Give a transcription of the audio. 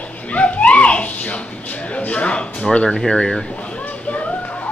Northern Harrier.